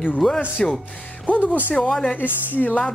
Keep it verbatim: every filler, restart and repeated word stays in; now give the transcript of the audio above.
Russell. Quando você olha esse lado